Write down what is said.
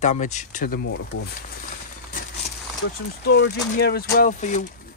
Damage to the motorhome. Got some storage in here as well for your